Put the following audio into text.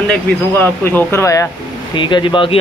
एक पीसों का आपको शौक करवाया, ठीक है जी। बाकी।